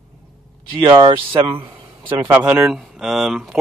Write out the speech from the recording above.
GR 7500,